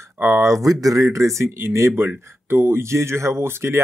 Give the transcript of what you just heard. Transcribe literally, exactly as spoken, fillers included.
with ray tracing enabled. तो ये जो है वो उसके लिए।